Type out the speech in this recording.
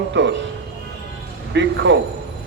অসন্তোষ, বিক্ষোভ।